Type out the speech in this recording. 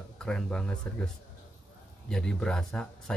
Keren banget serius. Jadi berasa.